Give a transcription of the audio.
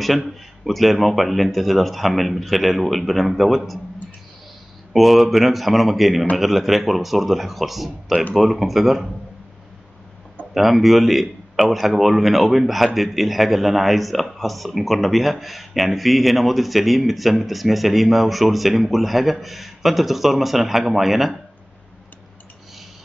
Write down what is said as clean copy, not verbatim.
وتلاقي الموقع اللي انت تقدر تحمل من خلاله البرنامج دوت. هو برنامج بتحمله مجاني من غير لا crack ولا password ولا حاجة خالص. طيب بقول له configure، تمام. بيقول لي أول حاجة بقول له هنا open، بحدد إيه الحاجة اللي أنا عايز افحص مقارنة بيها. يعني في هنا موديل سليم متسمي تسميه سليمة وشغل سليم وكل حاجة، فانت بتختار مثلا حاجة معينة.